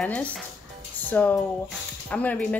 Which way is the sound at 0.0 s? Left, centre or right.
Centre.